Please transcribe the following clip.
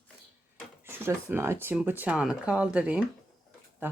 Şurasını açayım, bıçağını kaldırayım.